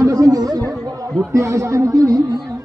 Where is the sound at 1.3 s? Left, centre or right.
Right.